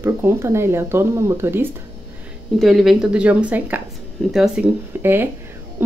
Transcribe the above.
Por conta, né? Ele é autônomo, motorista. Então ele vem todo dia almoçar em casa. Então, assim, é